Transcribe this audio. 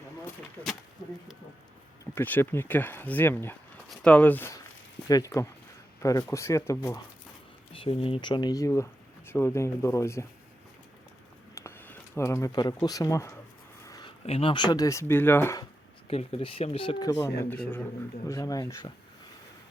Підшипники зимні. Стали з дядьком перекусити, бо сьогодні нічого не їли, цілий день в дорозі. Зараз ми перекусимо. І нам ще десь біля скільки, десь 70 кілометрів вже менше.